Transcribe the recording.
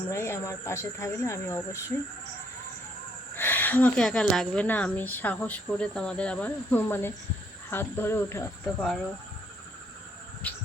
তোমরাই আমার পাশে থাকলে আমি অবশ্যই, আমাকে একা লাগবে না, আমি সাহস করে তোমাদের আবার মানে হাত ধরে উঠে আসতে পারো।